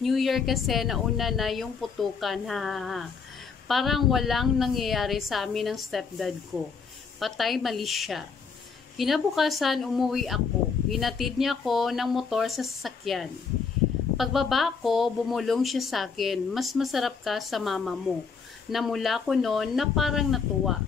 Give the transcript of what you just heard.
New Year kasi nauna na yung putukan, ha ha ha. Parang walang nangyayari sa amin ng stepdad ko. Patay malisya. Kinabukasan, umuwi ako. Hinatid niya ako ng motor sa sasakyan. Pagbaba ko, bumulong siya sa akin, "Mas masarap ka sa mama mo." Namula ko noon na parang natuwa.